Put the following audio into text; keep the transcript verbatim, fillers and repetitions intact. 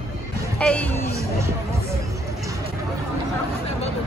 Hey.